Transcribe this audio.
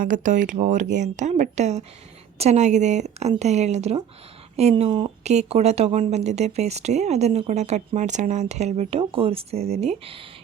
ಆಗುತ್ತೋ ಇಲ್ವೋ ಅವ್ರಿಗೆ ಅಂತ. ಬಟ್ ಚೆನ್ನಾಗಿದೆ ಅಂತ ಹೇಳಿದ್ರು. ಇನ್ನು ಕೇಕ್ ಕೂಡ ತೊಗೊಂಡು ಬಂದಿದ್ದೆ, ಪೇಸ್ಟ್ರಿ, ಅದನ್ನು ಕೂಡ ಕಟ್ ಮಾಡಿಸೋಣ ಅಂತ ಹೇಳಿಬಿಟ್ಟು ಕೂರಿಸ್ತಾಯಿದ್ದೀನಿ.